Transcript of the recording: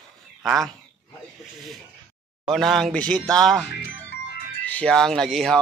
Ha? Unang bisita siyang nag-ihaw.